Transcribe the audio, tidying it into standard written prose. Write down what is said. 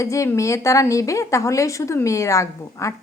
যে মেয়ে তারা নেবে তাহলেই শুধু মেয়ে রাখবো, আর।